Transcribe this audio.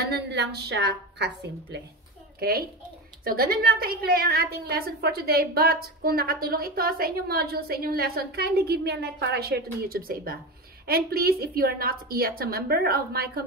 Ganun lang siya kasimple. Okay? So, ganun lang kaikli ang ating lesson for today. But, kung nakatulong ito sa inyong module, sa inyong lesson, kindly give me a like para share to YouTube sa iba. And please, if you are not yet a member of my